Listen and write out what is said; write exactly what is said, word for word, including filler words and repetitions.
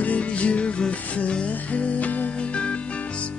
In your affairs.